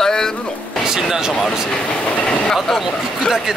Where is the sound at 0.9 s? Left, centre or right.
Centre.